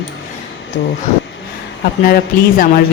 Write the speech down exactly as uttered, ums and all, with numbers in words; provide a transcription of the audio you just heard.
তো আপনারা প্লিজ আমার।